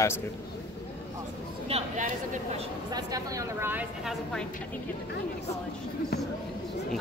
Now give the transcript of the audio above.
Asking. No, that is a good question, because that's definitely on the rise. It hasn't quite, I think, hit the community college.